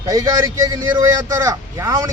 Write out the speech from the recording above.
ಕೈಗಾರಿಕೆಗೆ ನೀರು ಒಯ್ಯತ್ತಾರ. ಯಾವ.